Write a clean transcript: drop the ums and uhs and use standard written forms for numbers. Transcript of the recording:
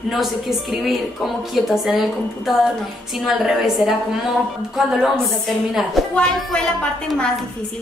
No sé qué escribir, como quietas en el computador, sino al revés, era como, ¿cuándo lo vamos a terminar? ¿Cuál fue la parte más difícil?